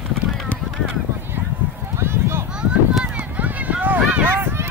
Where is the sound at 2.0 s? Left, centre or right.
Right.